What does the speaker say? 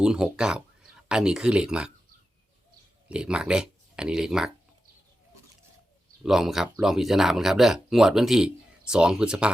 069 อันนี้คือเลขมัก เลขมักเด้ อันนี้เลขมัก ลองมาครับ ลองพิจารณามันครับเด้อ งวดวันที่ 2 พฤษภา